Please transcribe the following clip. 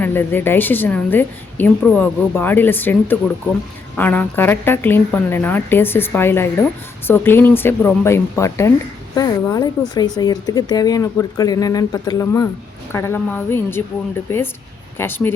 நல்லது. டைஜஷனை வந்து இம்ப்ரூவ் ஆகும், பாடியில் ஸ்ட்ரென்த்து கொடுக்கும். ஆனால் கரெக்டாக க்ளீன் பண்ணலைன்னா டேஸ்ட்டு ஸ்பாயில் ஆகிடும். So cleaning step ரொம்ப இம்பார்ட்டண்ட். இப்போ வாழைப்பூ ஃப்ரை செய்கிறதுக்கு தேவையான பொருட்கள் என்னென்னு பார்த்துடலாமா? கடலை மாவு, இஞ்சி பூண்டு பேஸ்ட், காஷ்மீரி.